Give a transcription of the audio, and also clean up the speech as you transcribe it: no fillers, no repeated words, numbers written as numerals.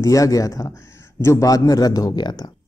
दिया गया था, जो बाद में रद्द हो गया था।